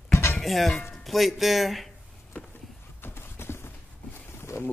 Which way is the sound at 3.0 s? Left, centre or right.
Left.